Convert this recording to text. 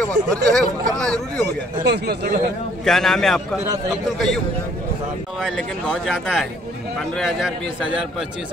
फर्ज है, उसको करना जरूरी हो गया। क्या नाम है आपका? अब्दुल कयूम। लेकिन बहुत ज़्यादा है, 15,000, 20,000, 25।